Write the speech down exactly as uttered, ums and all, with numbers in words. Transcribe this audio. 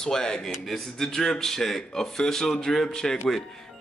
Swagging. This is the drip check, official drip check with